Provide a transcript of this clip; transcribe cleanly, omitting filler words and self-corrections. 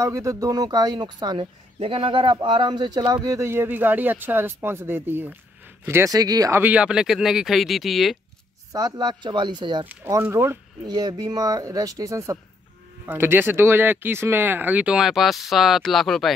चलाओगे तो दोनों का ही नुकसान है, लेकिन अगर आप आराम से चलाओगे तो ये भी गाड़ी अच्छा रिस्पॉन्स देती है। जैसे कि अभी आपने कितने की खरीदी थी ये? 7,44,000 ऑन रोड, ये बीमा रजिस्ट्रेशन सब। तो जैसे 2021 में अभी तुम्हारे पास 7 लाख रुपए।